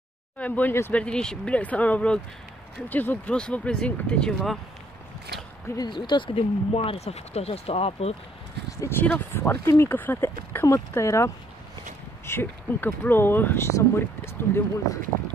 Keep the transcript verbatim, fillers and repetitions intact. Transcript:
Oameni buni, eu sunt Bertini și bine la un nou vlog. În acest vlog vreau să vă prezint câte ceva. Uitați cât de mare s-a făcut această apă. Deci era foarte mică, frate, cam atâta era. Și încă plouă și s-a mărit destul de mult.